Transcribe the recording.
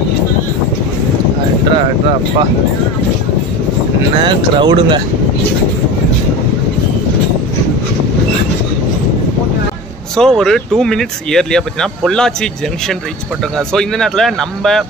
அட்ரா அட்ரா அப்பா, என்ன க்ரௌடுங்க. ஸோ ஒரு 2 மினிட்ஸ் இயர்லியாக பார்த்தீங்கன்னா பொள்ளாச்சி ஜங்ஷன் ரீச் பண்ணுறோங்க. ஸோ இந்த நேரத்தில் நம்ம